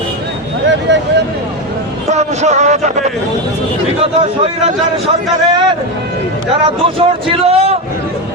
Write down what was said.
ধ্বংস হয়ে যাবে। বিগত স্বৈরাচার সরকারের যারা দোসর ছিল।